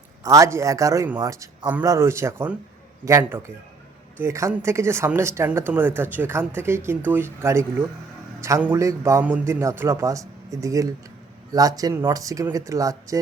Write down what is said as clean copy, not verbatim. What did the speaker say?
আজ 11ই মার্চ, আমরা রয়েছি এখন গ্যাংটকে। তো এখান থেকে যে সামনের স্ট্যান্ডটা তোমরা দেখতে পাচ্ছ, এখান থেকেই কিন্তু ওই গাড়িগুলো ছাঙ্গু লেক, বাবা মন্দির, নাথুলা পাস, এদিকে লাচেন, নর্থ সিকিমের ক্ষেত্রে লাচেন।